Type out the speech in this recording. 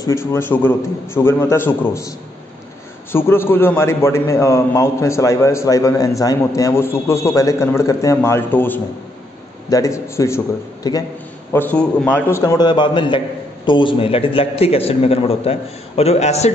Sweet food में sugar होती है, शुगर में होता है सुक्रोज। सुक्रोज को जो हमारी बॉडी में माउथ में सलाइवा है, सलाइवा में एंजाइम होते हैं, वो सुक्रोज को पहले कन्वर्ट करते हैं माल्टोज में, that is sweet sugar, ठीक है। और माल्टोज कन्वर्ट होता है बाद में लैक्टोज में, that is lactic acid में कन्वर्ट होता है। और जो एसिड